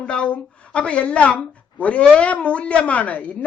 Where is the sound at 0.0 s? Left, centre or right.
Left.